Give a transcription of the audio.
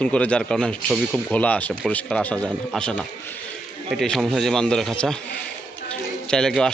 করে, যার কারণে ছবি খুব ঘোলা আসে, পরিষ্কার আসা যায় না, আসে না। এটাই সমস্যা যে বান্দরের খাঁচা। চাইলে কেউ।